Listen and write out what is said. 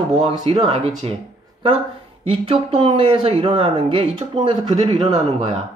뭐 하겠어? 일어나겠지. 그러니까 이쪽 동네에서 일어나는 게 이쪽 동네에서 그대로 일어나는 거야.